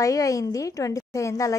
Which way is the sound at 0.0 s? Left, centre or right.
Left.